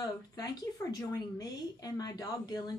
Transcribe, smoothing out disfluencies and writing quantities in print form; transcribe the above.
Thank you for joining me and my dog Dylan.